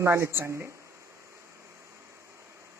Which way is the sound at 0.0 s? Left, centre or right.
Right.